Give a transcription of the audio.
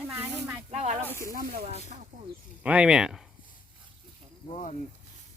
มานี่มา เราว่าเราไปกินน้ำเราว่าข้าวโพด ไม่แม่ บ่